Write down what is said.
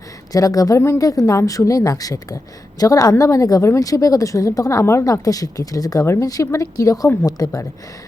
যারা গভর্নমেন্টের নাম শুনলে নাক সিটকায়। যখন আন্দামানে গভর্নমেন্ট শিপের কথা শুনেছিলাম তখন আমারও নাকটা সিটকেছিল যে গভর্নমেন্ট শিপ মানে কীরকম হতে পারে।